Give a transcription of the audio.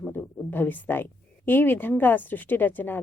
ఉద్భవిస్తాయి. ఈ విధంగా సృష్టి రచన.